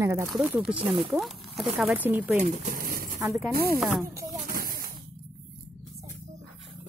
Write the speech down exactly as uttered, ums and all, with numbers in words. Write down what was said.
కదా అప్పుడు చూపించిన మీకు, అయితే కవర్ చినిగిపోయింది, అందుకని ఇంకా.